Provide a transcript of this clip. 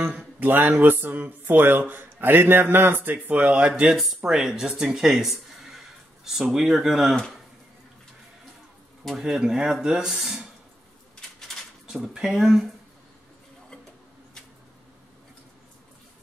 Lined with some foil. I didn't have nonstick foil. I did spray it just in case. So we are gonna go ahead and add this to the pan.